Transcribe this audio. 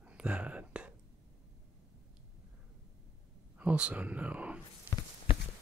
That. Also no.